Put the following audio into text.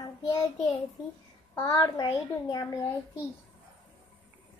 ऐसी ऐसी और नई दुनिया में ऐसी।